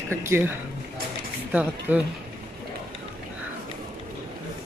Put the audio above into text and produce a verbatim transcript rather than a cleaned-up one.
Какие статуи.